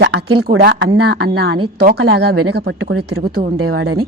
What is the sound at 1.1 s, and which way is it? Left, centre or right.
A woman's voice, right.